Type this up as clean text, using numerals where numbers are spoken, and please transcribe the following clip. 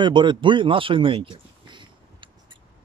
Боротьби нашої неньки.